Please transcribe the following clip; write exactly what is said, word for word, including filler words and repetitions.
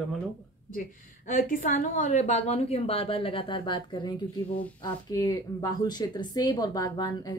अमल होगा। जी, किसानों और बागवानों की हम बार बार लगातार बात कर रहे हैं क्योंकि वो आपके बाहुल क्षेत्र सेब और बागवान।